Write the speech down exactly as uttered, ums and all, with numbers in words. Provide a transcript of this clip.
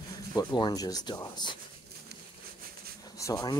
what oranges does. So I need